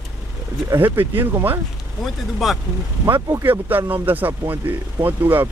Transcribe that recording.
Repetindo, como é? Ponte do Bacu. Mas por que botaram o nome dessa ponte, Ponte do